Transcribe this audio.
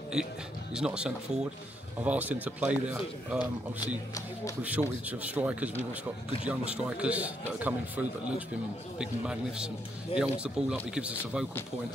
He's not a centre forward. I've asked him to play there. Obviously, with shortage of strikers, we've also got good young strikers that are coming through, but Luke's been big and magnificent. He holds the ball up, he gives us a vocal point.